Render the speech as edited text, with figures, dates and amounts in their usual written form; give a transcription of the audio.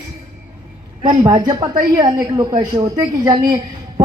पण भाजपातही अनेक लोक असे होते की ज्यांनी.